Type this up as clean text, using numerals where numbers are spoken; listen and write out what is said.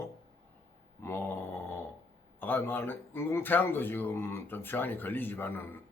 뭐 아까 말한 인공태양도 지금 좀 시간이 걸리지만은.